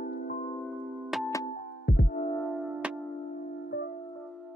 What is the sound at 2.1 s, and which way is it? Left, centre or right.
Music, centre.